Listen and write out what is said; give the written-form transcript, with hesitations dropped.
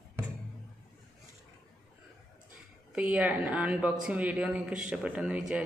അപ്പോൾ ഈ unboxing video നിങ്ങൾക്ക് ഇഷ്ടപ്പെട്ടെന്ന് വിചാരിക്കുന്നു.